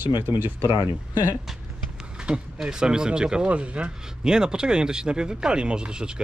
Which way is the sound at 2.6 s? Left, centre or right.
Centre.